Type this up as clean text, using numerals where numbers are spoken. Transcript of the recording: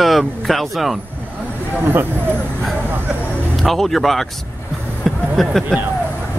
Calzone. I'll hold your box. You know.